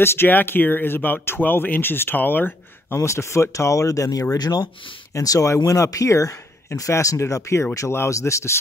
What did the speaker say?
This jack here is about 12 inches taller, almost a foot taller than the original. And so I went up here and fastened it up here, which allows this to